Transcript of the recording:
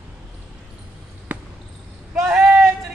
Bahe.